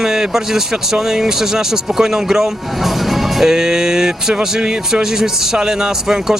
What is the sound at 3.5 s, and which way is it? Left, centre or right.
Speech, centre.